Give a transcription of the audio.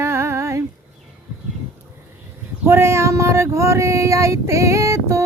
আয়। ওরে আমার ঘরে আইতে।